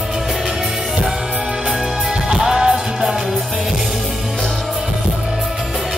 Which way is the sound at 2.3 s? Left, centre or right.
Centre.